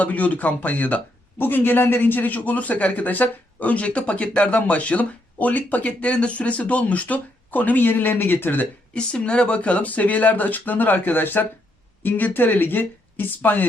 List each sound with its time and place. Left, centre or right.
0.0 s speech: left
9.0 s speech: centre